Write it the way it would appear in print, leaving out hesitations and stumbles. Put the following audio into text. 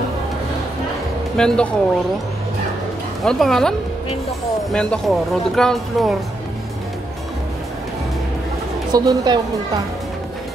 Mendokoro. Ano pangalan? Mendokoro. Mendokoro, the ground floor. So doon na tayo pupunta.